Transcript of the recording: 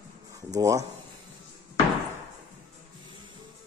Два.